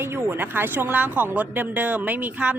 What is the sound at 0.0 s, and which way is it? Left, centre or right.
A woman's voice, right.